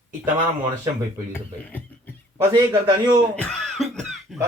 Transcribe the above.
એ તમારા માણસમ ભાઈ પડ્યું છે ભાઈ. પછી એ ગરદણીઓ.